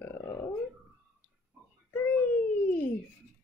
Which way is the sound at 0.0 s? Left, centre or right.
Left.